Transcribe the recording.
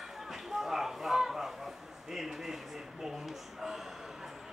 Bravo, bravo, bravo, bravo. Bene, bene, bene. Bonus.